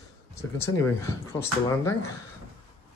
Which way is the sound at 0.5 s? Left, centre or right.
Centre.